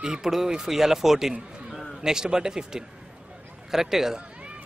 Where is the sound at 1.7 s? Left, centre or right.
Centre.